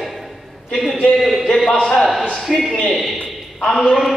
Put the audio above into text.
কিন্তু যে ভাষা স্ক্রিপ্ট নিয়ে আন্দোলন।